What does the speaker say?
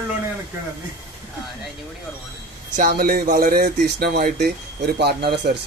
ശ്യാമല് വളരെ തീക്ഷ്ണമായിട്ട് ഒരു പാർട്ട്ണറെ സെർച്ച്.